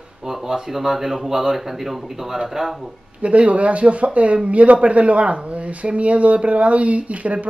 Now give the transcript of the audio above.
O ha sido más de los jugadores que han tirado un poquito para atrás? Ya te digo que ha sido miedo a perder lo ganado, ese miedo de perder lo ganado y querer.